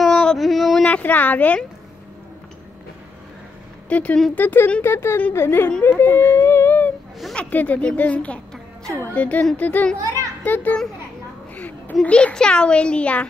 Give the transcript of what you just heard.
Una trave. Metti un po' di musichetta. Ci vuole. Di ciao Elia.